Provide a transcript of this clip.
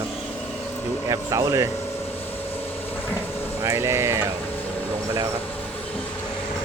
อยู่แอบเสาเลย ไปแล้วลงไปแล้วครับ